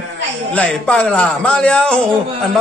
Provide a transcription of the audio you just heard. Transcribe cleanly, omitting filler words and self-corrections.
Đảy pay lả ꞌmá ꞌlẹo, ăn